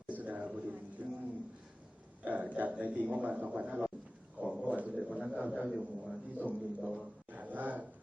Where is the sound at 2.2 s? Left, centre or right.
Right.